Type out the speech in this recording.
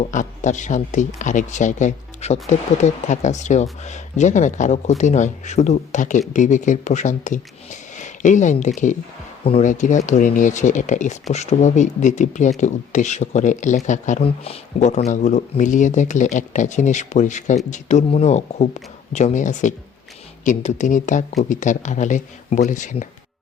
আত্মার শান্তি। আরেক জায়গায় সত্যের পথে থাকা শ্রেয়, যেখানে কারো ক্ষতি নয়, শুধু থাকে বিবেকের প্রশান্তি। এই লাইন দেখে অনুরাগীরা ধরে নিয়েছে এটা স্পষ্টভাবেই দিতিপ্রিয়াকে উদ্দেশ্য করে লেখা, কারণ ঘটনাগুলো মিলিয়ে দেখলে একটা জিনিস পরিষ্কার, জিতুর মনেও খুব জমে আছে, কিন্তু তিনি তা কবিতার আড়ালে বলেছেন।